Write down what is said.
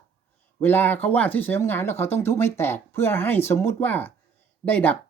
เวลาเขาวาดที่สวยงามแล้วเขาต้องทุบให้แตกเพื่อให้สมมุติว่า ได้ดับ